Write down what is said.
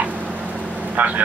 Passenger.